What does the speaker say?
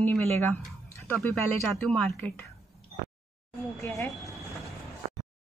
नहीं मिलेगा। तो अभी पहले जाती हूँ मार्केट। हो गया है।